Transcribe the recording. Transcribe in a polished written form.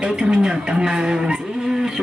Peb tug me nyuam tod mas ntxim.